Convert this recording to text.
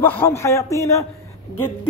تبعهم حيعطينا قد.